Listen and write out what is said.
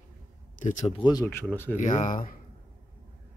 Der zerbröselt schon, hast du gesehen? Ja.